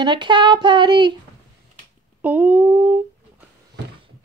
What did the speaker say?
In a cow patty. Oh.